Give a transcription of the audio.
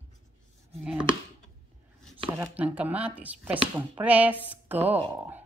Ayan. Sarap ng kamatis. Preskong presko.